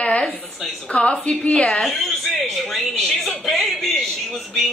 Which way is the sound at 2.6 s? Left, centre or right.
Centre.